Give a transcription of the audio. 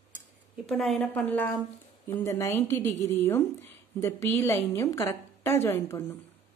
இப்போ நான் என்ன பண்ணலாம்? இந்த 90 டிகிரியும் இந்த பி லைனையும் கரெக்டாக ஜாயின் பண்ணும்.